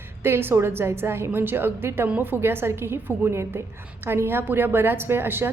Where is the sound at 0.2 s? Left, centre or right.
Right.